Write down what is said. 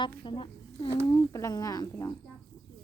แล้วเนาะกำลังงามพี่น้อง